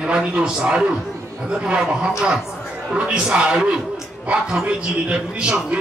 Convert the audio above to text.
Ìnira nínú sàárè. Ànábì wa Muhammad ó ní sàárè bákan méjì ní definition.